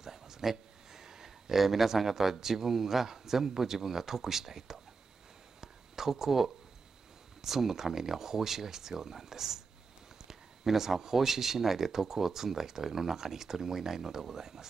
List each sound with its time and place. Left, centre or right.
0.0 s speech: centre
5.6 s a sound: centre
7.4 s speech: centre